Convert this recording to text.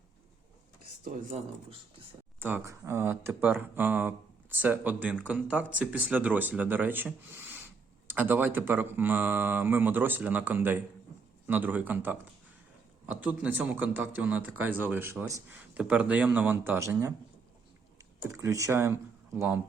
Стой, заново будешь писать. Так, тепер це один контакт, це після дроселя, до речі. А давай тепер мимо дроселя на кондей, на другий контакт. А тут на цьому контакті вона така і залишилась. Тепер даємо навантаження, підключаємо лампу.